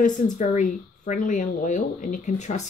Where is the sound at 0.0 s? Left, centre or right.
Left.